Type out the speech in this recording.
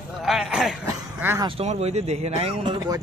হ্যাঁ, কাস্টমার বইতে দেখে নাই মনে হয়।